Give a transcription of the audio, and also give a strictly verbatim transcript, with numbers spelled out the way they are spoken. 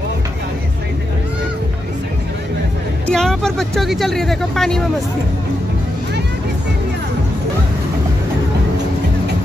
यहाँ पर बच्चों की चल रही है देखो पानी में मस्ती।